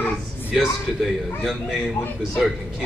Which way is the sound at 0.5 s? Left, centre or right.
Centre.